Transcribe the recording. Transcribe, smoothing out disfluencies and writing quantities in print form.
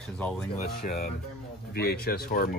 This is all English VHS horror movie.